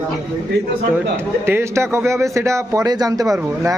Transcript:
তো টেস্টটা কবে হবে সেটা পরে জানতে পারবো না।